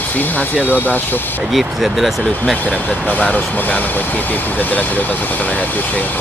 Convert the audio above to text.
Színházi előadások. Egy évtizeddel ezelőtt megteremtette a város magának, vagy két évtizeddel ezelőtt azokat a lehetőségeket,